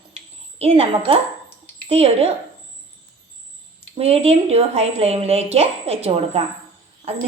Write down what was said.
ഇനി നമുക്ക് തീ ഒരു medium to high ഫ്ലെയിമിലേക്ക് വെച്ച് കൊടുക്കാം. അതിന്.